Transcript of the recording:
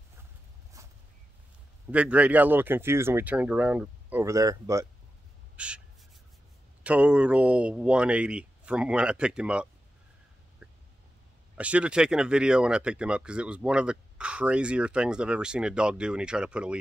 Did great. He got a little confused when we turned around over there, but total 180 from when I picked him up. I should have taken a video when I picked him up because it was one of the crazier things I've ever seen a dog do when he tried to put a leash.